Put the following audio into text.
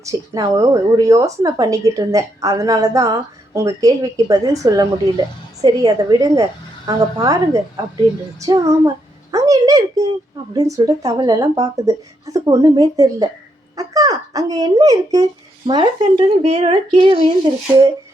நான் ஒரு யோசனை பண்ணிக்கிட்டு இருந்தேன், அதனால தான் உங்கள் கேள்விக்கு பதில் சொல்ல முடியல. சரி அதை விடுங்க, அங்கே பாருங்க அப்படின்றுச்சு ஆமை. அங்கே என்ன இருக்குது அப்படின்னு சொல்லிட்டு தவளைலாம் பார்க்குது. அதுக்கு ஒன்றுமே தெரில. அக்கா அங்கே என்ன இருக்குது? மரக்கன்றுகள் வேரோட கீழே விழுந்திருக்கு.